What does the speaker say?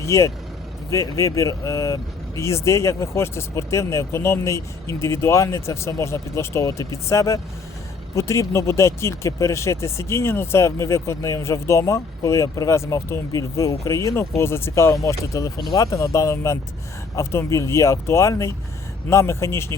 Є вибір їзди, як ви хочете, спортивний, економний, індивідуальний, це все можна підлаштовувати під себе. Потрібно буде тільки перешити сидіння, ну це ми виконаємо вже вдома, коли привеземо автомобіль в Україну. Кого зацікавив, можете телефонувати. На даний момент автомобіль є актуальний. На механічній